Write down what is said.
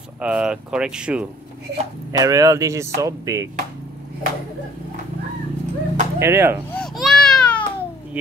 A correct shoe. Ariel, this is so big. Ariel. Yay!